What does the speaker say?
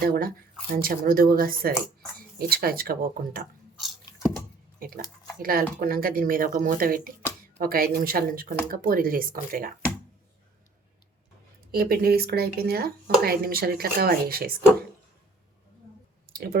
కూడా మంచిగా మృదువుగా వస్తుంది, ఇచ్చుక ఇచ్చుక పోకుండా. ఇట్లా ఇట్లా కలుపుకున్నాక దీని మీద ఒక మూత పెట్టి ఒక 5 నిమిషాలు ఉంచుకున్నాక పూరీలు చేసుకుంటాయి. ఇక పిండి వేసి కూడా అయిపోయింది కదా, ఒక 5 నిమిషాలు ఇట్లా కవర్ చేసేసుకో. ఇప్పుడు.